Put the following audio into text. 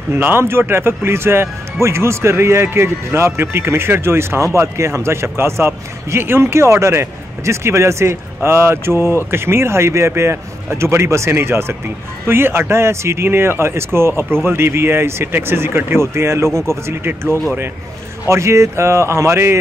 नाम जो traffic police है वो यूज़ कर रही है कि जनाब डिप्टी कमिश्नर जो इस्लामाबाद के हमज़ा शफ़क़ात साहब, ये उनके ऑर्डर है जिसकी वजह से जो कश्मीर हाईवे पे है जो बड़ी बसें नहीं जा सकती। तो ये अड्डा है, सीडी ने इसको अप्रूवल दी हुई है, इससे टैक्सेस इकट्ठे होते हैं, लोगों को फैसिलिटेट लोग हो रहे हैं और ये हमारे।